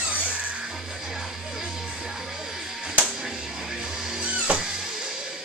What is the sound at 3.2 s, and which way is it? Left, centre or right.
Music, centre.